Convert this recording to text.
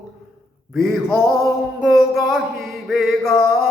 বিহঙ্গ গাহিবে।